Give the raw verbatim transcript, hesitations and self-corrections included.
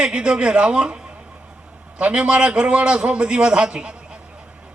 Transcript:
કીધું કે રાવણ, તમે મારા ઘરવાળા છો, બધી વાત સાચી.